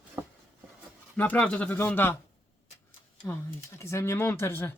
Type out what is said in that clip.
Naprawdę to wygląda. O, taki ze mnie monter, że.